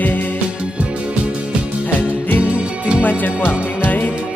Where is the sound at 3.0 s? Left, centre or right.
Left.